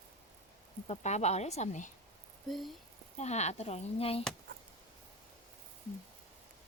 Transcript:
ป๊าป๊าบ่เอาได้ซ้ำนี่ เฮ้ย ถ้าหาเอาแต่ดอกใหญ่ๆ